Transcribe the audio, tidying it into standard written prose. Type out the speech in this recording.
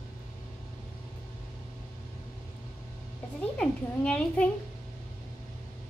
Is it even doing anything?